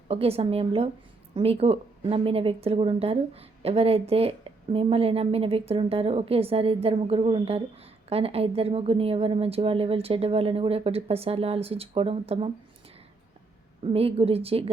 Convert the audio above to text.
ఒకే సమయంలో మీకు నమ్మిన వ్యక్తులు కూడా ఉంటారు. ఎవరైతే మిమ్మల్ని నమ్మిన వ్యక్తులు ఉంటారో ఒకేసారి ఇద్దరు ముగ్గురు కూడా ఉంటారు. కానీ ఆ ఇద్దరు ముగ్గురిని ఎవరు మంచి వాళ్ళు, ఎవరు చెడ్డ వాళ్ళని కూడా ఒకటి పదిసార్లు ఆలోచించుకోవడం ఉత్తమం. మీ గురించి.